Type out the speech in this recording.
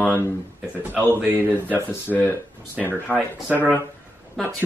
On if it's elevated, deficit, standard height, etc. Not too